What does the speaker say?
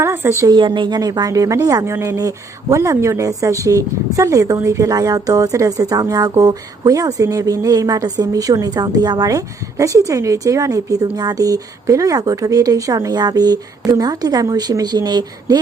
လ18ရက်နေ့ညနေပိုင်းတွင်မတ္တရာမြို့နယ်နှင့်ဝက်လက်မြို့နယ်ဆက်ရှိစက်လှေသုံးစီးဖြင့်လာရောက်သောစစ်တပ်စစ်ကြောင်းများကိုဝင်ရောက်စီးနေပြီးနေအိမ်မှတဆင်မီးရှို့နေကြောင်းသိရပါသည်။လက်ရှိချိန်တွင်ကျေးရွာနေပြည်သူများသည်ဘေးလွတ်ရာကိုထွက်ပြေးတိမ်းရှောင်နေရပြီးလူများထိခိုက်မှုရှိမရှိနှင့်နေ